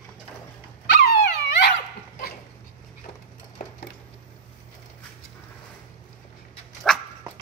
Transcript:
(no speech)